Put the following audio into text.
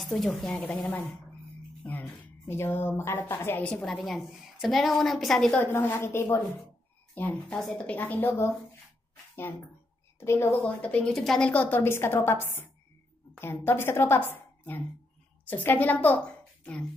Studio. Yan, kita niyo naman. Yan. Medyo makalat pa kasi ayusin po natin yan. So, meron ako ng umpisa dito. Ito na yung aking table. Yan. Tapos ito po yung aking logo. Yan. Ito po yung logo ko. Ito po yung YouTube channel ko, Torbix Katropaps. Yan. Torbix Katropaps. Yan. Subscribe niyo lang po. Yan.